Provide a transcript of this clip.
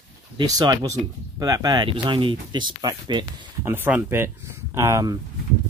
This side wasn't that bad. It was only this back bit and the front bit.